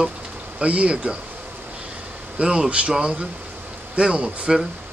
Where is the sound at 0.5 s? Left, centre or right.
Right.